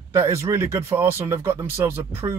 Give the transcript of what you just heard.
That is really good for Arsenal. They've got themselves a proven